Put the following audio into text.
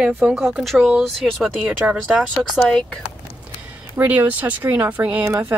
And phone call controls. Here's what the driver's dash looks like. Radio is touchscreen, offering AM, FM,